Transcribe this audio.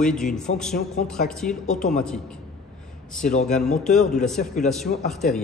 D'une fonction contractile automatique. C'est l'organe moteur de la circulation artérielle.